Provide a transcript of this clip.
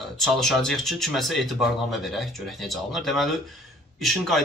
Çalışacağıq ki, kiməsə etibarnamə verək, görək necə alınır. Deməli, işin qaydası.